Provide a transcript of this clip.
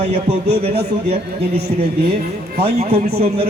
Yapıldığı ve nasıl geliştirildiği, hangi komisyonlara